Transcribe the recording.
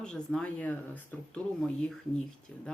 Вже знає структуру моїх нігтів. Да?